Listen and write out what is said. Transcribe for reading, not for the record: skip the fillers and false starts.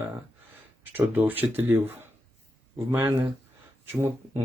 Щодо вчителів в мене. Чому?